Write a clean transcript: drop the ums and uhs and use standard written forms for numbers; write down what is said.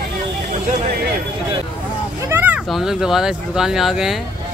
तो हम लोग दोबारा इस दुकान में आ गए हैं।